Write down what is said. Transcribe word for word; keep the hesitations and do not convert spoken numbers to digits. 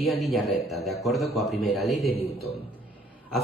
En liña recta, de acordo coa primeira lei de Newton. A.